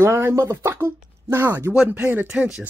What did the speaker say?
Blind motherfucker. Nah, you wasn't paying attention.